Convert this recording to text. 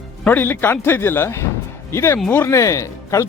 ನೋಡಿ, ಇಲ್ಲಿ ಕಾಣ್ತಾ ಇದೆಯಲ್ಲ, ಇದೇ ಮೂರನೇ.